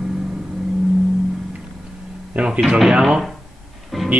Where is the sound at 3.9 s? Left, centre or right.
Centre.